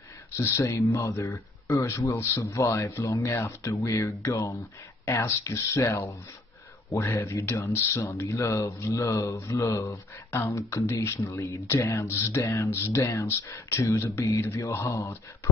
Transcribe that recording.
The same Mother Earth will survive long after we're gone. Ask yourself, what have you done, Sunday? Love, love, love, unconditionally. Dance, dance, dance to the beat of your heart.